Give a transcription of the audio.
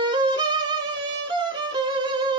(no speech)